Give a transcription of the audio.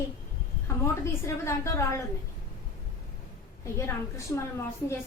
ఆ మూట తీసినప్పుడు దాంట్లో రాళ్ళు ఉన్నాయి. అయ్యో రామకృష్ణ మనల్ని మోసం చేసి.